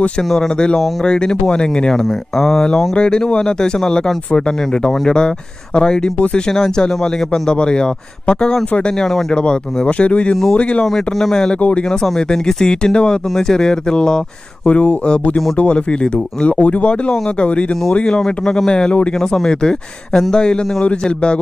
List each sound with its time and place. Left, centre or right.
1.0 s speech: left
2.3 s speech: centre
2.9 s speech: left
10.9 s speech: centre
14.6 s speech: left
16.5 s speech: left
18.2 s speech: centre